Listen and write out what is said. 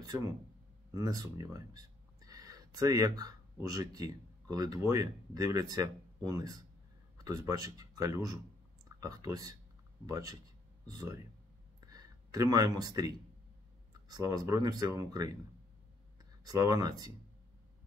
В цьому не сумніваємось. Це як у житті, коли двоє дивляться униз. Хтось бачить калюжу, а хтось бачить зорі. Тримаємо стрій. Слава Збройним силам України! Слава нації!